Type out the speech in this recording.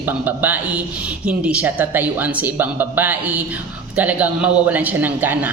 Ibang babae, hindi siya tatayuan sa ibang babae, talagang mawawalan siya ng gana.